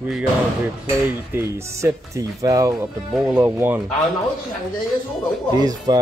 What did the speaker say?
We gonna replace the safety valve of the boiler one. Nói cái thằng dây nó xuống đủ rồi. This valve.